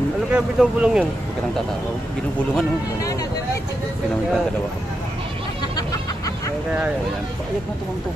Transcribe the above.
Ano kaya binubulong yun? Huwag ka nang tatawa. Binubulungan, oh. Pinawin pa dalawa. Ano kaya yan? Ayan. Payag na tuwang.